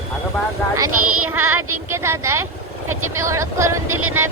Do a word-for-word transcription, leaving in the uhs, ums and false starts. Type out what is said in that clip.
आणि हा अजिंक्य दादा आहे, ह्याची मी ओळख करून दिली नाही.